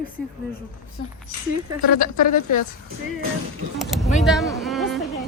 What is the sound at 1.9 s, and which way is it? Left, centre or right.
Speech, left.